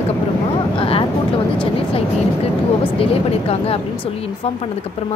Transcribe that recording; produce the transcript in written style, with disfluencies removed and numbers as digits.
அதுக்கப்புறமா ஏர்போர்ட்டில் வந்து சென்னை ஃப்ளைட் இருக்குது, 2 ஹவர்ஸ் டிலே பண்ணியிருக்காங்க அப்படின்னு சொல்லி இன்ஃபார்ம் பண்ணதுக்கப்புறமா.